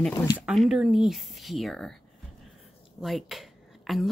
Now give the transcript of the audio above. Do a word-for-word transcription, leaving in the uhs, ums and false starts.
And it was underneath here. Like, and